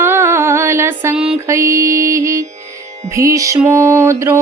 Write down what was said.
भीष्मो।